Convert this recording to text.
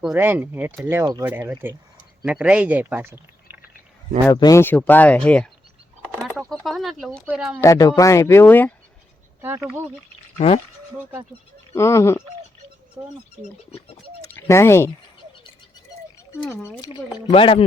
રહે ને હેઠ લેવો પડે બધે, નક રહી જાય પાછો. ને હવે ભેંસું પાવે હે. ટાટો કપા ને એટલે ઉપર આમ. ટાઢું પાણી પીવું હે? ટાટું બહુ છે. હા. બહુ ટાટું. હમ. તો નથી પીવું. નહીં. હમ, એટલું બધું. બરફ.